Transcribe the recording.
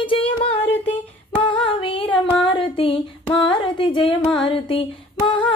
Jaya Maruti Mahavir Maruti Maruti Jaya Maruti.